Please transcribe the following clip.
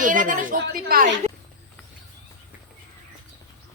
এরা যেন শক্তি পায়।